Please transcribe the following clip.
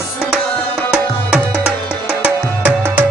(no speech)